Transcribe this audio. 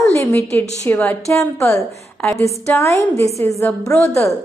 Limited Shiva temple. At this time, this is a brothel.